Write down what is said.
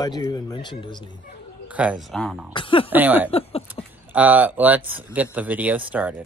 Why'd you even mention Disney? Because, I don't know. Anyway, let's get the video started.